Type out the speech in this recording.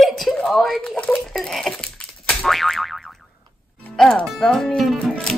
Did you already open it? Oh, that wasn't even part.